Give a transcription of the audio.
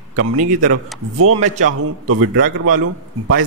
Company की तरफ, वो मैं चाहूँ तो विड्रा करवा लूँ। बाय।